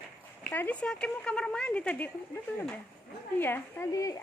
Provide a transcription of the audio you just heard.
Tadi si Hakim mau kamar mandi tadi. Udah belum ya? Iya, tadi.